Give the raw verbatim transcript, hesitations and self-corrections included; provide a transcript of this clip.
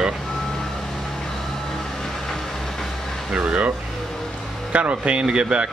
There we go. Kind of a pain to get back.